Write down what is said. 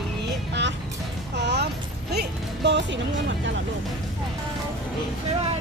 นี้ปะพร้อม เฮ้ย โบสีน้ำเงินเหมือนกันเหรอลูก บ๊ายบาย。